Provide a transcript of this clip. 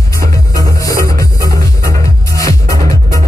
(no speech)